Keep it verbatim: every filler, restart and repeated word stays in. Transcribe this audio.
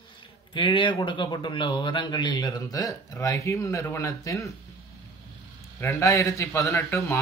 கீழே கொடுக்கப்பட்டுள்ள விவரங்களிலிருந்து ரஹீம் நிறுவனத்தின் ரெண்டாயிரத்தி பதினெட்டு.